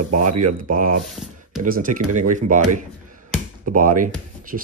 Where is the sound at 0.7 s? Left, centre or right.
Right.